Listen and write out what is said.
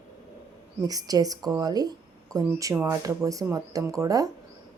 Mix చేసుకోవాలి. కొంచెం water పోసి మొత్తం కూడా.